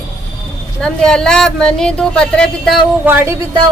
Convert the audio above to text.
ನಮ್ದು ಎಲ್ಲ ಮನಿದು ಪತ್ರೆ ಬಿದ್ದಾವು, ಗಾಡಿ ಬಿದ್ದಾವು.